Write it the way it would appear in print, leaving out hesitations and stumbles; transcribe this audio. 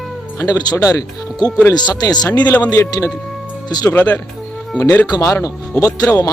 ஆண்டவர் சொல்றாரு, கூக்குரலின் சத்தம் என் சந்நிதியில வந்து எட்டினது. சிஸ்டர் பிரதர், உங்க நெருக்கம் மாறணும், உபத்திரவம்.